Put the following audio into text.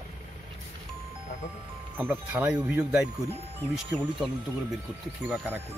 আমরা থানায় অভিযোগ দায়ের করি, পুলিশকে বলি তদন্ত করে বের করতে কে বা কারা করে।